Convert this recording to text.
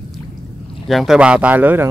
Dằn tới ba tay lưới đang.